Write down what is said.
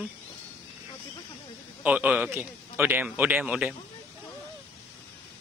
Oh, okay. Oh damn, oh damn, oh damn.